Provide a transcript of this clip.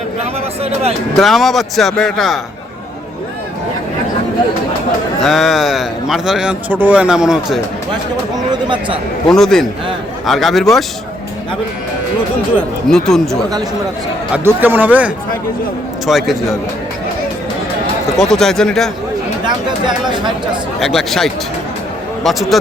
Drama বাচ্চা বেটা। হ্যাঁ, মাথার গান ছোট হয় না মনে হচ্ছে। 15 দিন। আর গাভীর বয়স? নতুন জোয়ান। নতুন জোয়ান। আর দুধ কেমন হবে? 6 কেজি হবে। তো কত চাইছেন এটা? 1,60,000। বাছুরটা।